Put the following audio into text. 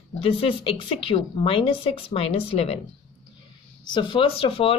This is x cube minus x minus 11. So first of all,